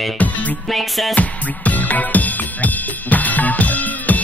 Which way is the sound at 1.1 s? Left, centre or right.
Left.